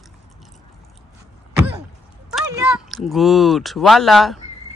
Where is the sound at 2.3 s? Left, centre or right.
Centre.